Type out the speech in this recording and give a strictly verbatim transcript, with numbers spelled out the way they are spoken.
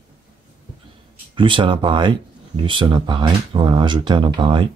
Plus un appareil, plus un appareil, voilà, ajouter un appareil.